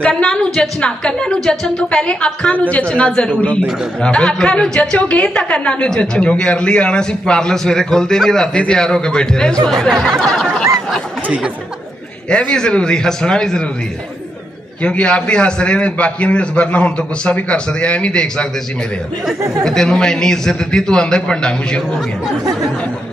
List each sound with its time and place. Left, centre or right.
0.0 s a woman's voice: centre
11.2 s speech: centre
12.3 s a woman's voice: centre
14.8 s a woman's voice: centre
19.6 s a woman's voice: centre